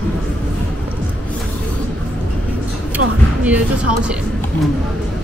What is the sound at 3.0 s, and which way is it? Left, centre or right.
Speech, right.